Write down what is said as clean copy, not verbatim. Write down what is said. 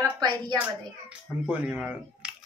Pariah बदे। हमको नहीं मालूम।